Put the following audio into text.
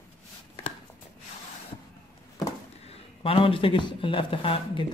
طبعا أول جيت اللي افتحها.